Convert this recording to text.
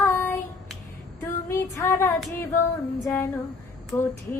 তুমি ছাড়া জীবন যেন কঠিন।